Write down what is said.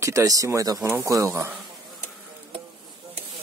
Китайский magnitofon ham qo'yilgan.